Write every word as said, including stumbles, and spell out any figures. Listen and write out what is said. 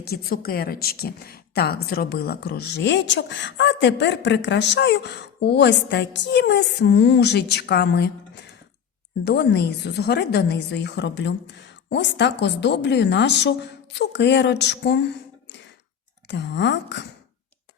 Такі цукерочки. Так, зробила кружечок, а тепер прикрашаю ось такими смужечками. Донизу, згори донизу їх роблю. Ось так оздоблюю нашу цукерочку. Так.